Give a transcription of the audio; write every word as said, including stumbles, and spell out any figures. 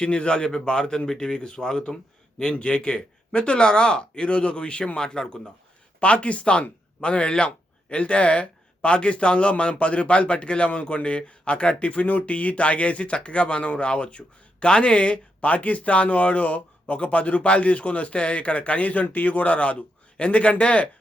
నిజాలు చెప్పే భారత్ ఎన్బి టీవీకి స్వాగతం. నేను జేకే. మిత్రులారా, ఈరోజు ఒక విషయం మాట్లాడుకుందాం. పాకిస్తాన్ మనం వెళ్ళాం. వెళ్తే పాకిస్తాన్లో మనం పది రూపాయలు పట్టుకెళ్ళామనుకోండి, అక్కడ టిఫిను టీ తాగేసి చక్కగా మనం రావచ్చు. కానీ పాకిస్తాన్ వాడు ఒక పది రూపాయలు తీసుకొని వస్తే ఇక్కడ కనీసం టీ కూడా రాదు. ఎందుకంటే